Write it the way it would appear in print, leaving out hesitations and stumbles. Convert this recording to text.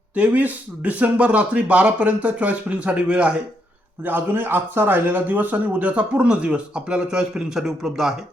23 डिसेंबर रात्री 12पर्यंत चॉईस फिलिंगसाठी वेळ आहे. म्हणजे अजूनही आजचा राहिलेला दिवस आणि उद्याचा पूर्ण दिवस आपल्याला चॉईस फिलिंगसाठी उपलब्ध आहे.